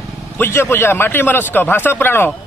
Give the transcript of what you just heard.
ପୂଜ୍ୟ ପୂଜା, ମାଟି ମନସ୍କ, ଭାଷା ପ୍ରାଣ।